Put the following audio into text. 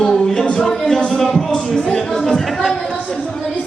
Я вже напрошуюся якось. На прохання наших журналістів.